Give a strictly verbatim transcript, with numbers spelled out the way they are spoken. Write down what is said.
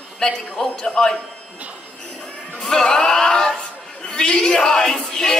Met de grote Eule. Was? Wie heißt ihr?